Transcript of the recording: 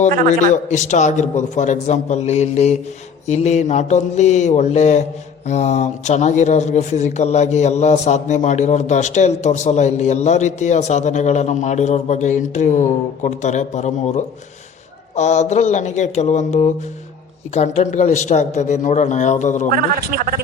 ಒಂದು ವಿಡಿಯೋ ಇಷ್ಟ ಆಗಿರ್ಬೋದು. ಫಾರ್ ಎಕ್ಸಾಂಪಲ್, ಇಲ್ಲಿ not only ಒಳ್ಳೆ ಚೆನ್ನಾಗಿರೋರ್ಗೆ, ಫಿಸಿಕಲ್ಲಾಗಿ ಎಲ್ಲ ಸಾಧನೆ ಮಾಡಿರೋರ್ದು ಅಷ್ಟೇ ಇಲ್ಲಿ ತೋರಿಸಲ್ಲ. ಇಲ್ಲಿ ಎಲ್ಲ ರೀತಿಯ ಸಾಧನೆಗಳನ್ನು ಮಾಡಿರೋರ ಬಗ್ಗೆ ಇಂಟರ್ವ್ಯೂ ಕೊಡ್ತಾರೆ ಪರಮ್ ಅವರು. ಅದರಲ್ಲಿ ನನಗೆ ಕೆಲವೊಂದು ಈ ಕಂಟೆಂಟ್ಗಳು ಇಷ್ಟ ಆಗ್ತದೆ. ನೋಡೋಣ ಯಾವುದಾದ್ರು ಒಂದು. ವರಮಹಾಲಕ್ಷ್ಮಿ ಹಬ್ಬದ.